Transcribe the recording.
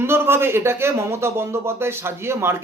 সুন্দরভাবে এটাকে মমতা বন্দ্যোপাধ্যায় সাজিয়ে।